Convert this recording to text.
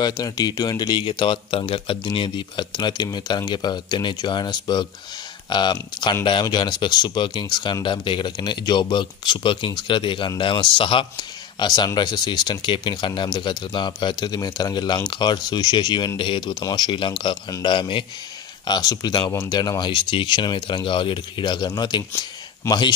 පැවැත්වෙන T20 ලීගයේ තවත් තරගයක් අද දිනේදී පැවැත්වෙනවා. ඉතින් මේ තරගය පැවැත්වෙන්නේ ජොහානස්බර්ග් කණ්ඩායම, ජොහානස්බර්ග් සුපර් කිංස් කණ්ඩායම, ඒකට කියන්නේ ජෝබර්ග් සුපර් කිංස් කියලා. ඒ කණ්ඩායම සහ සන්රයිසර්ස් ඊස්ටර්න් කේප් කියන කණ්ඩායම දෙක අතර තමයි පැවැත්වෙන්නේ. ඉතින් මේ තරගය ලංකාවට සුවිශේෂී වෙන්න හේතුව තමයි ශ්‍රී ලංකා කණ්ඩායමේ සුපිරි දඟ පන්දු යවන මහේෂ් තීක්ෂණ මේ තරගාවලියට ක්‍රීඩා කරනවා. ඉතින් මහේෂ්